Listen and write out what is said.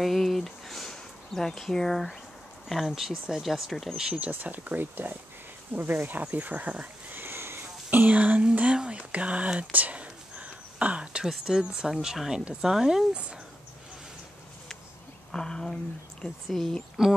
Back here, and she said yesterday she just had a great day. We're very happy for her. And then we've got Twisted Sunshine Designs. You can see more.